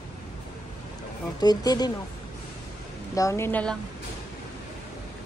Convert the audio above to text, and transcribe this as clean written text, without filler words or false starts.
Oh, 20 din oh. Downy na lang.